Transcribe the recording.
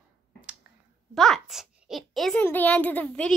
But it isn't the end of the video.